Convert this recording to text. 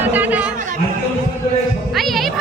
Tata. এই।